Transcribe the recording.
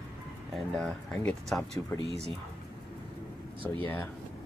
And I can get the top two pretty easy. So yeah.